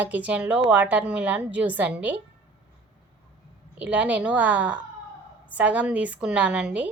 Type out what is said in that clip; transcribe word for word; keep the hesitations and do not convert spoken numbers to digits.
కిచెన్లో water melon juice అండి. ఇలా నేను సగం తీసుకున్నానండి.